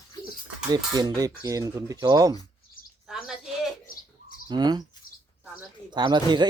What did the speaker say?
รีบกินรีบกินคุณผู้ชม 3 นาที หืม 3 นาที 3 นาทีก็